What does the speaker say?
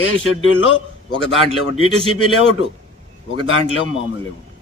షెడ్యూల్లో ఒక దాంట్లో ఏమో డిటిసిపి లేఅవుట్, ఒక దాంట్లో ఏమో మామూలు లేఅవుట్.